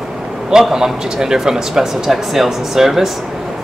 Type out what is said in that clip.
Welcome, I'm Jatinder from EspressoTech Sales and Service.